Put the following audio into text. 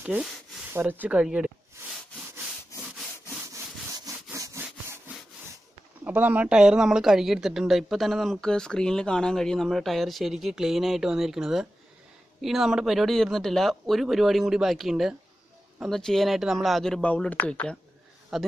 ഉരച്ച് കഴുകിയെടുക്കുക. അപ്പോൾ നമ്മുടെ ടയർ നമ്മൾ കഴുകിയെടുത്തിട്ടുണ്ട്. ഇപ്പോൾ തന്നെ നമുക്ക് സ്ക്രീനിൽ കാണാൻ കഴിയും നമ്മുടെ ടയർ ശരിക്കും ക്ലീനായിട്ട് വന്നിരിക്കുന്നത്. ഇനി നമ്മുടെ പരിപാടി തീർന്നിട്ടില്ല, ഒരു പരിപാടിയും കൂടി ബാക്കിയുണ്ട്. അത് ചെയ്യാനായിട്ട് നമ്മൾ ആദ്യം ഒരു ബൗളെടുത്ത് വെക്കുക.